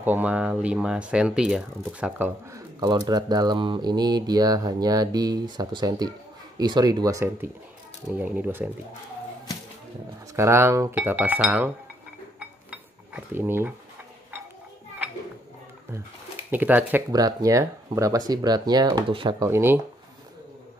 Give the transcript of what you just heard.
Cm ya untuk shackle. Kalau drat dalam ini dia hanya di 1 cm. Sorry, 2 cm. Ini yang ini 2 cm. Nah, sekarang kita pasang seperti ini. Nah, ini kita cek beratnya, berapa sih beratnya untuk shackle ini.